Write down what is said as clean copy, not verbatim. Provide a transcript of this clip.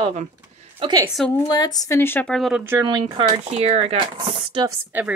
All of them. Okay, so let's finish up our little journaling card here. I got stuffs everywhere.